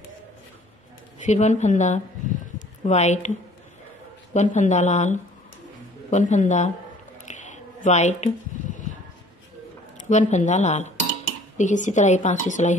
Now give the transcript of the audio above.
फिर 1 फंदा वाइट, 1 फंदा लाल, 1 फंदा वाइट, 1 फंदा लाल। देखिए इसी तरह ये पांचवी सिलाई।